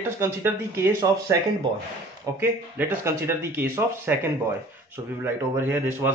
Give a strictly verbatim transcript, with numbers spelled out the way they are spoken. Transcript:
Let us consider the case of second boy. Okay, let us consider the case of second boy. So we will write over here, this was